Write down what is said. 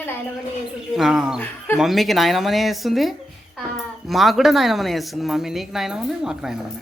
నాయనమ్మని చేస్తుంది. మమ్మీకి నాయనమ్మనే చేస్తుంది, మాకు కూడా నాయనమ్మనే చేస్తుంది. మమ్మీ నీకు నాయనమ్మనే, మాకు నాయనమ్మనే.